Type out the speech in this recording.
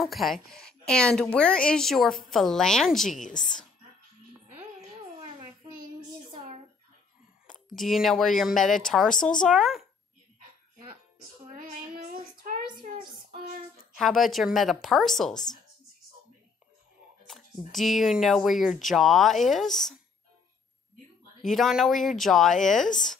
Okay. And where is your phalanges? I don't know where my phalanges are. Do you know where your metatarsals are? Not where my metatarsals are. How about your metaparsals? Do you know where your jaw is? You don't know where your jaw is?